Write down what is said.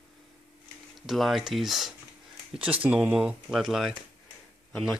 The light is, it's just a normal LED light. I'm not